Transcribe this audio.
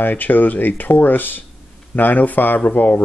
I chose a Taurus 905 revolver.